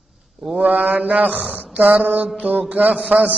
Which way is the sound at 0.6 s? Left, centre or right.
Right.